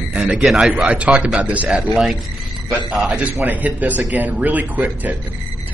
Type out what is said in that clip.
And again, I talked about this at length, but I just want to hit this again really quick to